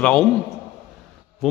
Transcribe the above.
Raum, wo